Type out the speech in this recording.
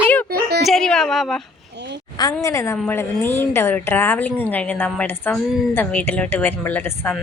അയ്യോ, ശരി, വാ വാ വാ. അങ്ങനെ നമ്മൾ നീണ്ട ഒരു ട്രാവലിങ്ങും കഴിഞ്ഞ് നമ്മുടെ സ്വന്തം വീട്ടിലോട്ട് വരുമ്പോഴുള്ളൊരു.